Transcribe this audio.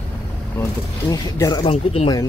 Untuk ini jarak bangku lumayan.